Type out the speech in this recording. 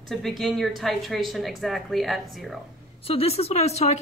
to begin your titration exactly at 0. So this is what I was talking